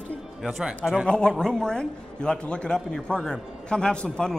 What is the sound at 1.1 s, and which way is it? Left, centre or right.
A man's voice, left.